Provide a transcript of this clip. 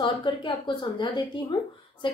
Solve करके आपको समझा देती हूँ।